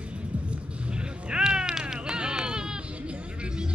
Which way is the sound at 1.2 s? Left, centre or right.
Right.